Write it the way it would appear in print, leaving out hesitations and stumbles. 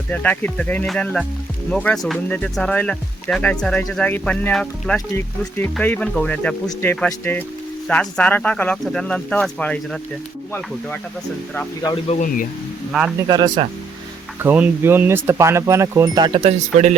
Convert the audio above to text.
त्या टाकीत तर काही नाही, त्यांना मोकळ्या सोडून देते चरायला. त्या काय चरायच्या जागी पन्न्या, प्लास्टिक प्लुस्टिक काही पण खाऊन त्या पुष्टे पाष्टे. तर असं चारा टाका लागतो त्यांना आणि तवाच पाळायचे राहते. तुम्हाला खोटं वाटत असेल तर आपली गावडी बघून घ्या. नाद नाही करायचा. खाऊन बिऊन नुसतं पानं पानं खाऊन ताटं तसेच पडेल.